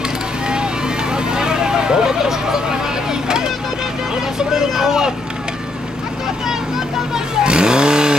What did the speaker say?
To trošku zatrhání, ale tam se bude dotahovat.